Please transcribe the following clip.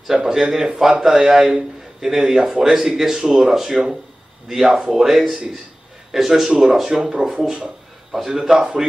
O sea, el paciente tiene falta de aire, tiene diaforesis, que es sudoración. Diaforesis, eso es sudoración profusa. El paciente está frío.